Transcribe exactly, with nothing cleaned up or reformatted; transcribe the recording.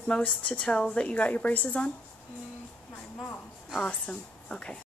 Most to tell that you got your braces on? Mm, my mom. Awesome. Okay.